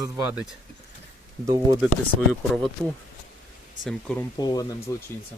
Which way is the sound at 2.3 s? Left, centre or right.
Centre.